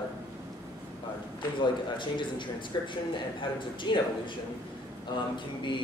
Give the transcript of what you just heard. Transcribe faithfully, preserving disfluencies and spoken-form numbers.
uh, things like uh, changes in transcription and patterns of gene evolution um, can be